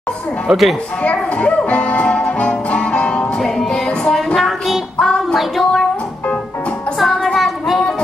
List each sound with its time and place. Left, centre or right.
0.5 s speech: centre
1.0 s speech: left
3.3 s music: centre
4.4 s a sound: centre
5.0 s child singing: centre
7.0 s music: centre
7.3 s a sound: centre